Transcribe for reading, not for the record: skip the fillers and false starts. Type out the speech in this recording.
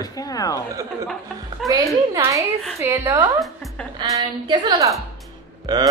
Very nice trailer. And कैसा लगा?